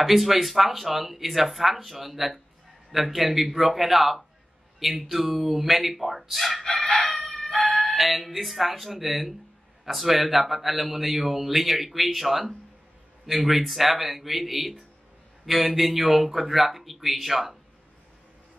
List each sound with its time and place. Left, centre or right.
0.0 s a man's voice: centre
6.6 s crowing: left
7.2 s chicken: left
7.9 s a man's voice: centre